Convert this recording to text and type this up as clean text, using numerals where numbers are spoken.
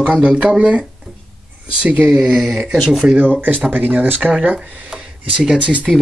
Tocando el cable, sí que he sufrido esta pequeña descarga y sí que ha existido.